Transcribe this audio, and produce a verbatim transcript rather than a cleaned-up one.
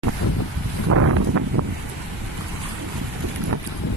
(no speech)